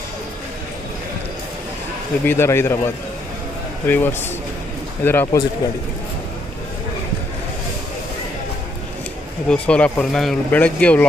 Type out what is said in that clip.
ಇದು ಬೀದರ್ ಹೈದರಾಬಾದ್ ರಿವರ್ಸ್, ಇದರ ಆಪೋಸಿಟ್ ಗಾಡಿ. ಇದು ಸೋಲಾಪುರ. ನಾನು ಬೆಳಗ್ಗೆ.